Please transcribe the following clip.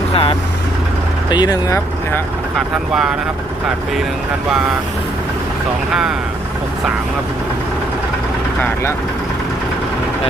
ขาด ปีหนึ่งครับนะฮะขาดธันวานะครับ ขาดปีหนึ่งธันวา2563ครับ ขาดแล้ว แต่